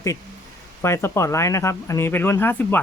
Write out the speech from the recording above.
ติดไฟสปอตไลท์นะครับ อันนี้เป็นรุ่น 50 วัตต์